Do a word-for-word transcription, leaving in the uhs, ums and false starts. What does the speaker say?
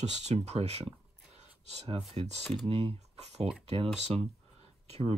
Artist's impression. South Head, Sydney, Fort Denison, Kirribilli.